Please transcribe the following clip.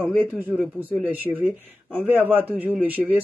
On veut toujours repousser les cheveux. On veut avoir toujours le cheveu.